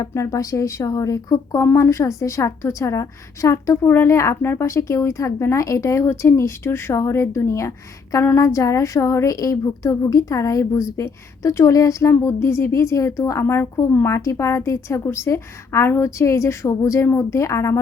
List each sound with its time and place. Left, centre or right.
0.0 s a woman's voice: left
13.4 s a woman's voice: left
14.1 s a woman's voice: left